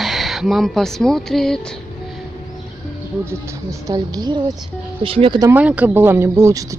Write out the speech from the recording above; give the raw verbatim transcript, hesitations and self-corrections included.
Мама посмотрит, будет ностальгировать. В общем, я когда маленькая была, мне было что-то.